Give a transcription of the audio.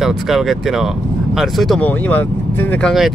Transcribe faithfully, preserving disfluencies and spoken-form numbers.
ターの使い分けっていうのはある？それとも今全然考えて